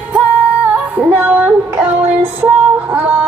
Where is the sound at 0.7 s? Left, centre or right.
Centre.